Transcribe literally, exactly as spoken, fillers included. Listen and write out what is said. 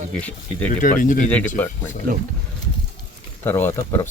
ఇదే డిపార్ట్ ఇదే డిపార్ట్మెంట్లో తర్వాత ప్రొఫెసర్.